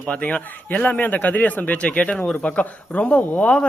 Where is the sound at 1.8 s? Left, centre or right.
Left.